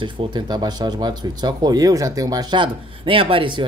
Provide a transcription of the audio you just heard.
For tentar baixar o Smart Switch. Só que eu já tenho baixado, nem apareceu.